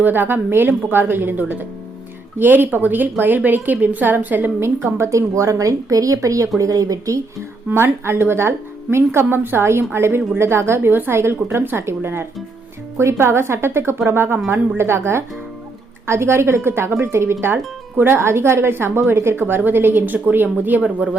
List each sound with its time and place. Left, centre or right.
0.0 s a woman's voice: right
7.7 s a woman's voice: right; by 21.2 s centre